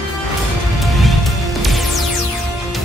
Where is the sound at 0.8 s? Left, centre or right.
Centre.